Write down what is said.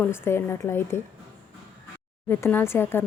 మొలుస్తాయండి అట్లా అయితే. విత్తనాల సేకరణ.